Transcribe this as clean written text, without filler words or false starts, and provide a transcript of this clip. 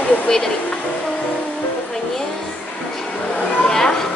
Giveaway dari aku. Pokoknya ya.